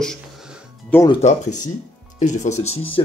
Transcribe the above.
Dans le tas précis, et je défends celle-ci si elle